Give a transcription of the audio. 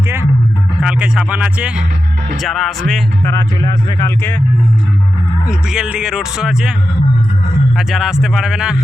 কালকে ঝাপান আছে, যারা আসবে তারা চলে আসবে কালকে বিকেল দিকে রোড শো আছে। আর যারা আসতে পারবে না।